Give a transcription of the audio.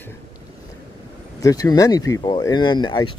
There's too many people. And then I